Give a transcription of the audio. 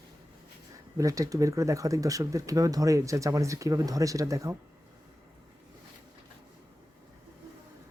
ব্লেডটা একটু বের করে দেখাও দেখ দর্শকদের কীভাবে ধরে, জাপানিজরা কীভাবে ধরে সেটা দেখাও।